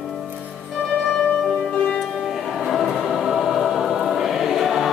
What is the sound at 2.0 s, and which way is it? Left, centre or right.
Choir, centre.